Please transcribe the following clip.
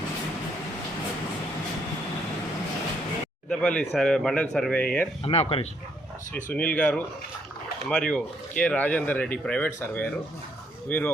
Peddapalli mandal surveyor అన్న ఒక్క నిమిషం. శ్రీ సునీల్ గారు మరియు K Rajender Reddy private surveyor వీరు.